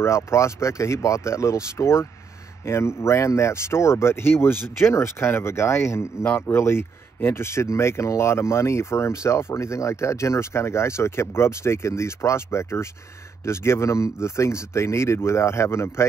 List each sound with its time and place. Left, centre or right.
0.0 s speech: left